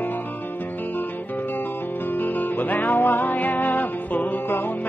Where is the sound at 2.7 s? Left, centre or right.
Left.